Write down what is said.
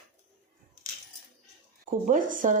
ખૂબ જ સરસ.